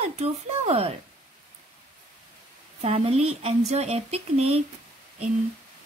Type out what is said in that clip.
To flower. Family enjoy a picnic in.